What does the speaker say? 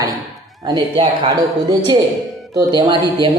અને ત્યાં ખાડો ખોદે છે તો તેમાંથી તેમને.